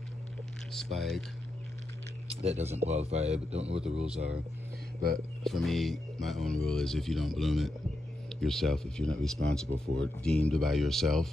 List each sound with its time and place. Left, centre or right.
0.7 s speech: centre
2.2 s a sound: right
2.8 s a man's voice: right
5.4 s speech: centre